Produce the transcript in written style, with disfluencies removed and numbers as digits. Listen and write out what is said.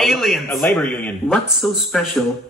Aliens. A labor union. What's so special?